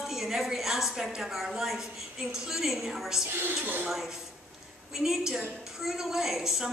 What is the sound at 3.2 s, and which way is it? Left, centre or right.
Speech, right.